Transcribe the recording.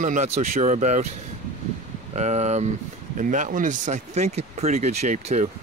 I'm not so sure about. And that one is, I think, in pretty good shape too.